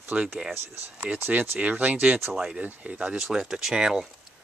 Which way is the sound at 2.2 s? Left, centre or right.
Centre.